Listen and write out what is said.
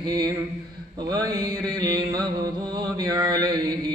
غير المغضوب عليهم.